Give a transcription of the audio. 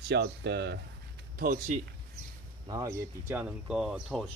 较的透气，然后也比较能够透水。